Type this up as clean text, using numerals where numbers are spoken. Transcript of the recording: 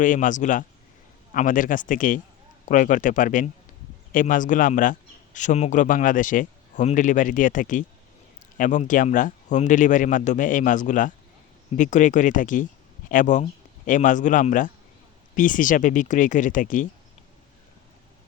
এই মাছগুলা আমাদের কাছ থেকে ক্রয় করতে পারবেন। এই মাছগুলো আমরা সমগ্র বাংলাদেশে হোম ডেলিভারি দিয়ে থাকি এবং কি আমরা হোম ডেলিভারির মাধ্যমে এই মাছগুলা বিক্রয় করে থাকি এবং এই মাছগুলো আমরা পিস হিসাবে বিক্রয় করে থাকি।